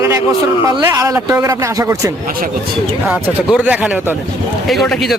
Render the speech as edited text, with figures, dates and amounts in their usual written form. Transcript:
এক বছর পারলে 2.5 লাখ টাকা করে আপনি আশা করছেন? আশা করছি। আচ্ছা আচ্ছা, গরু দেখানো তাহলে। এই গরুটা কি জাতের?